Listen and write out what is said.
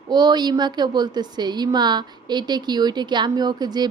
ও ইমাকে বলতেছে, ইমা এইটা কি ওইটা কি। আমি ওকে যে